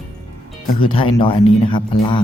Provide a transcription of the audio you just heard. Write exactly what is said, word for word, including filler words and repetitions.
ก็คือถ้า Android อันนี้นะครับอันล่าง